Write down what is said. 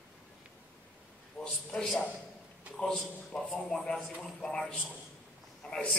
Was special because he could perform wonders even in primary school. And I say.